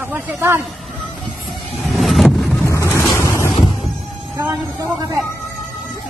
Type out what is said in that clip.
Setan. Jangan kabeh.